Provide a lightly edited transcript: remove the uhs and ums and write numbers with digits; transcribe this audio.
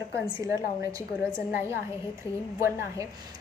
Concealer लावण्याची गरज नाही आहे. हे 3 in 1 आहे.